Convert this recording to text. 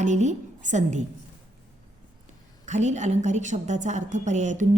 आलेली संधी. खालील अलंकारिक शब्दाचा अर्थ पर्यायातून.